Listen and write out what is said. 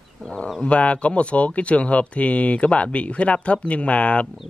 Và có một số cái trường hợp thì các bạn bị huyết áp thấp nhưng mà